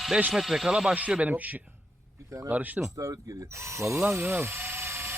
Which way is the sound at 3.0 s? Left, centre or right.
Right.